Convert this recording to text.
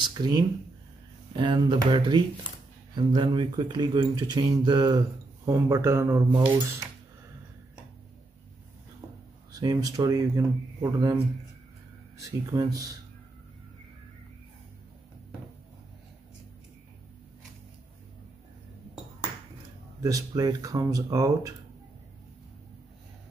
Screen and the battery, and then we quickly going to change the home button or mouse. Same story, you can put them sequence. This plate comes out.